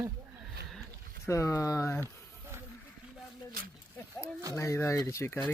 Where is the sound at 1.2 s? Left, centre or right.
Left.